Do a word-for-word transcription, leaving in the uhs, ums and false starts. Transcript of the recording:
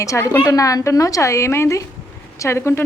చదువుకుంటున్నా అంటున్నావు, చ- ఏమైంది చదువుకుంటున్నా?